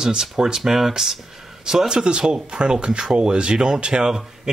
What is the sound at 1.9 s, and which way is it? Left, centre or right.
Speech, right.